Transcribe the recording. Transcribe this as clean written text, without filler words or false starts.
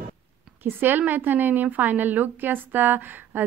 که سیل می‌تنین این final look که استه.